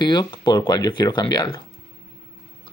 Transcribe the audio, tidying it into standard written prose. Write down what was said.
Por el cual yo quiero cambiarlo.